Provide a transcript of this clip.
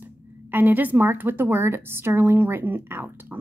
And it is marked with the word sterling written out on